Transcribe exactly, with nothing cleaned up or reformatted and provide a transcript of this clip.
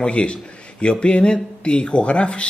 Η οποία είναι η ηχογράφηση.